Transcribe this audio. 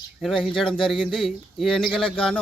నిర్వహించడం జరిగింది. ఈ ఎన్నికలకు గాను.